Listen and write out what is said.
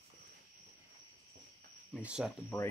Let me set the brake.